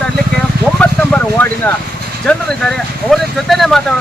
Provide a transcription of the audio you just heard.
ಮಾತಾಡ್ಲಿಕ್ಕೆ 9 ನಂಬರ್ ವಾರ್ಡಿನ ಜನರಿದ್ದಾರೆ, ಅವರ ಜೊತೆನೆ ಮಾತಾಡೋ.